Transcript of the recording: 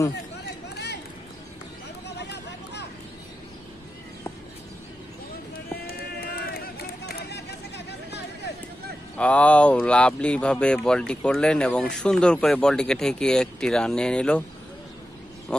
Lovely ভাবে বলটি করলেন এবং সুন্দর করে বলটিকে ঠেকিয়ে একটি রান নিয়ে নিল।